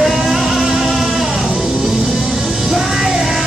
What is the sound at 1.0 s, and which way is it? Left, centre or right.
Music, centre.